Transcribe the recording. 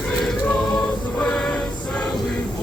Розвеселимо.